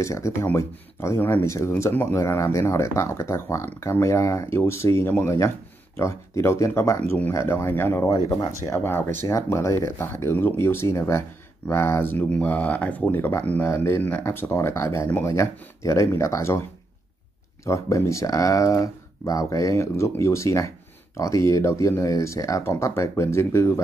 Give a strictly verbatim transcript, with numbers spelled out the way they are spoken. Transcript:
Sẻ tiếp theo mình. Đó thì hôm nay mình sẽ hướng dẫn mọi người là làm thế nào để tạo cái tài khoản camera i o xê nha mọi người nhé. Rồi, thì đầu tiên các bạn dùng hệ điều hành Android thì các bạn sẽ vào cái xê hát Play để tải cái ứng dụng i o xê này về, và dùng uh, iPhone thì các bạn uh, lên App Store để tải về nha mọi người nhé. Thì ở đây mình đã tải rồi. Rồi, bây giờ mình sẽ vào cái ứng dụng i o xê này. Đó thì đầu tiên sẽ tóm tắt về quyền riêng tư.